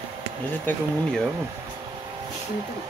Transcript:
Ese está como un diablo.